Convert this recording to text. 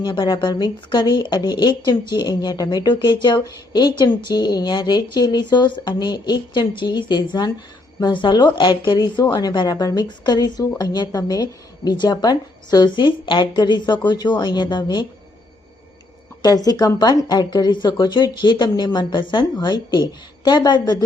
અહીંયા બરાબર મિક્સ કરી અને 1 ચમચી અહીંયા ટમેટો કેચઅપ, 1 ચમચી અહીંયા red chilli sauce અને 1 ચમચી શેઝવાન મસાલો એડ કરીશું અને બરાબર મિક્સ કરીશું. અહીંયા તમે બીજા પણ સોસીસ એડ કરી શકો છો. અહીંયા તમે કેપ્સિકમ પણ એડ કરી શકો છો, જે તમને મનપસંદ હોય તે. ત્યારબાદ બધું.